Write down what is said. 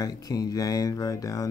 King James right down.